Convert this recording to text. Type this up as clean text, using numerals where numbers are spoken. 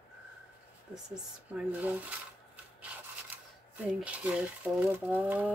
This is my little thing here full of all